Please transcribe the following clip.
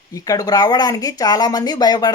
ఇక్కడకు రావడానికి చాలా మంది భయపడతారు.